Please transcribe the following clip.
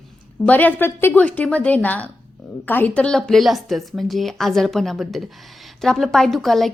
बऱ्याच प्रत्येक गोष्टीमध्ये ना काही तर लपलेलं असतंच, म्हणजे आजारपणाबद्दल. तर आपलं पाय दुखायला.